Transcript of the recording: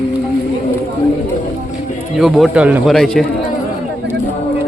જો બોટલ ને ભરાય છે.